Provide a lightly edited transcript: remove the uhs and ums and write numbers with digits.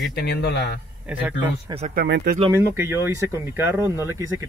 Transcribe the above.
Seguir teniendo el plus. Exactamente, es lo mismo que yo hice con mi carro, no le quise quitar.